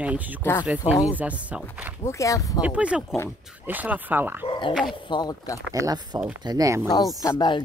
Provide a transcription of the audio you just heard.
Gente, de confraternização. O que é a falta? Depois eu conto. Deixa ela falar. Ela falta. Ela falta, né, mãe? Falta.